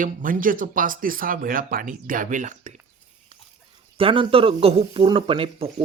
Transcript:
म्हणजेच 5 ते 6 वेळा पाणी द्यावे लागते. त्यानंतर गहू पूर्णपणे पकवून.